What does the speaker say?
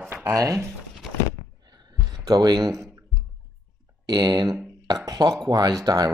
A going in a clockwise direction.